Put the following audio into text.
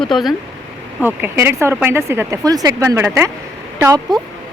2000, okay, 2000 ರೂಪಾಯಿಂದ ಸಿಗುತ್ತೆ. Full set ಬಂದ್ಬಿಡುತ್ತೆ ಟಾಪು.